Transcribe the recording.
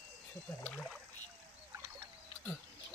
Super.